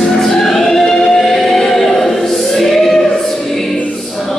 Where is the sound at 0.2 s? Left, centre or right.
Centre.